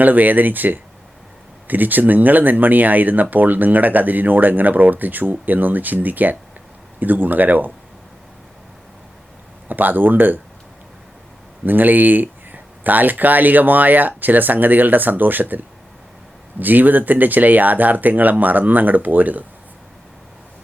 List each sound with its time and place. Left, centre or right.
0.0 s speech: right
9.6 s speech: right
11.6 s speech: right